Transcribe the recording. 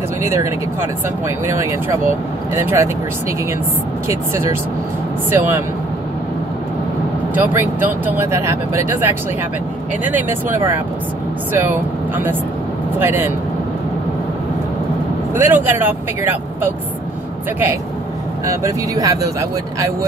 Because we knew they were going to get caught at some point. We didn't want to get in trouble and then try to think we were sneaking in kids' scissors. So don't let that happen. But it does actually happen. And then they missed one of our apples. So on this flight in. So they don't got it all figured out, folks. It's okay. But if you do have those, I would.